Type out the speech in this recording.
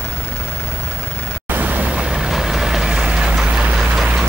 (no speech)